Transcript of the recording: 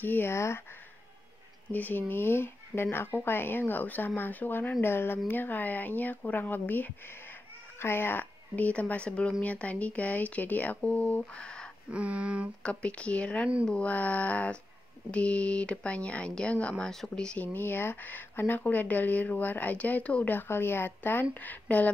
Ya di sini, dan aku kayaknya nggak usah masuk karena dalamnya kayaknya kurang lebih kayak di tempat sebelumnya tadi guys. Jadi aku kepikiran buat di depannya aja, nggak masuk di sini ya, karena aku lihat dari luar aja itu udah kelihatan dalam.